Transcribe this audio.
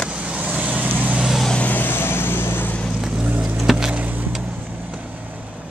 (no speech)